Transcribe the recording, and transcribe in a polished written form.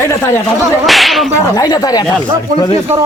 લઈ નતા રહ્યા, લઈ નતા રહ્યા. પોલીસ કેસ કરો.